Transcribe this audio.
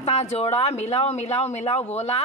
जोड़ा मिलाओ मिलाओ मिलाओ बोला।